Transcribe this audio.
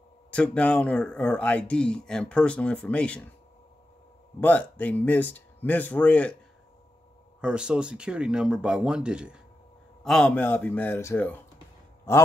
Took down her ID and personal information. But they misread her social security number by one digit. Oh man, I'd be mad as hell. I